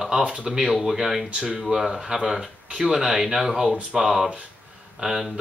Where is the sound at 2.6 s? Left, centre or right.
Right.